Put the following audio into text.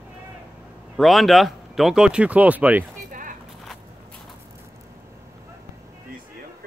Rhonda, don't go too close, buddy. Do you see him?